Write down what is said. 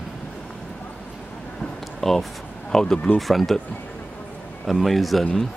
Of how the blue-fronted Amazon